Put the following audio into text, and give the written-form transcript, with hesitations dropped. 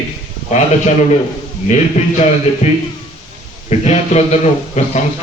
పాఠశాలలో నేర్పించాలని చెప్పి విద్యార్థులందరూ ఒక సంస్కార.